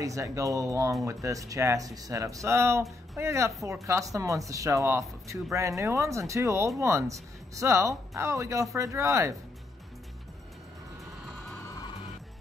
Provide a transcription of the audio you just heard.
That go along with this chassis setup. So we got four custom ones to show off, two brand new ones and two old ones. So how about we go for a drive?